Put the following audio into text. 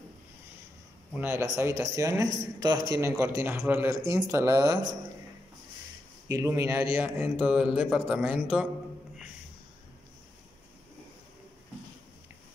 Una de las habitaciones, todas tienen cortinas roller instaladas y luminaria en todo el departamento.